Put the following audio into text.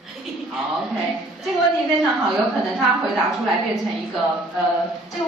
好，OK，这个问题非常好，有可能他回答出来变成一个这个。